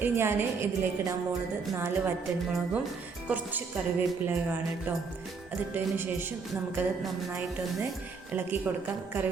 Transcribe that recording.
ഇനി ഞാൻ ഇതിലേക്ക് ഇടാൻ പോകുന്നത് 4 വറ്റൽമുളകും കുറച്ച് കറിവേപ്പിലയുമാണ് കേട്ടോ. അതിട്ടതിന് ശേഷം നമുക്കത് നന്നായിട്ടൊന്ന് ഇളക്കി കൊടുക്കാം.